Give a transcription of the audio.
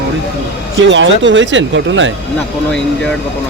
কেউ আহত হয়েছেন ঘটনায়? না, কোনো ইনজার্ড বা কোনো।